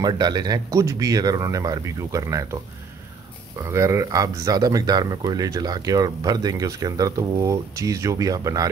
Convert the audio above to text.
मत डाले जाएं कुछ भी अगर उन्होंने बारबेक्यू करना है तो। अगर आप ज़्यादा मिकदार में कोयले जला के और भर देंगे उसके अंदर तो वो चीज़ जो भी आप बना रहे।